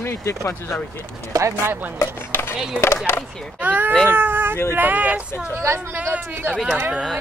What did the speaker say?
How many dick punches are we getting here? I have night blindness. Hey, your daddy's here. They really buggy ass bitch. You guys want to go to the I'd be down for that.